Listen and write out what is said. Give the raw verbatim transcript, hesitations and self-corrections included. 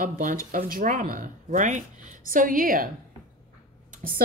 A bunch of drama, right? So yeah. So.